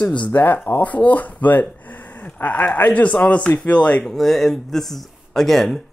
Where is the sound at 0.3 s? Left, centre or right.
Left.